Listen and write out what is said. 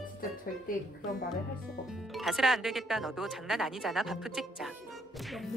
진짜 절대 그런 말을 할 수가 없어. 다슬아, 안 되겠다. 너도 장난 아니잖아. 바프 찍자.